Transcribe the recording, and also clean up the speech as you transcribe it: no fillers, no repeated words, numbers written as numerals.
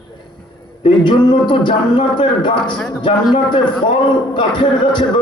এই জন্য তো জান্নাতের গাছ, জান্নাতের ফল কাঠের গাছে।